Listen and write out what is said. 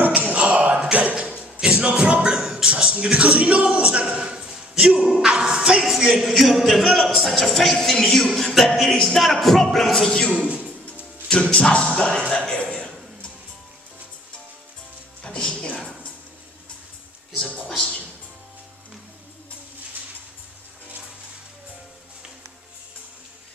Working hard, God has no problem trusting you because He knows that you are faithful. You have developed such a faith in you that it is not a problem for you to trust God in that area. But here is a question.